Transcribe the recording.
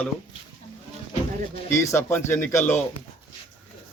ఈ సర్పంచ్ ఎన్నికల్లో.